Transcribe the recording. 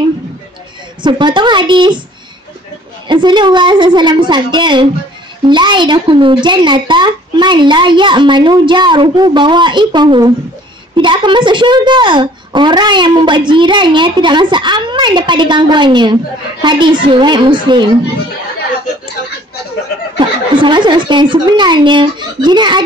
Sepotong hadis Rasulullah SAW bersabda, La yadkhulu jannata man la ya'manu jaruhu bawa'iqahu. Tidak akan masuk syurga orang yang membuat jirannya tidak merasa aman daripada gangguannya. Hadis riwayat Muslim. Sahabat-sahabat sekalian, sebenarnya jiran.